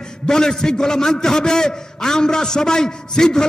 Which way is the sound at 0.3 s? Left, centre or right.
Centre.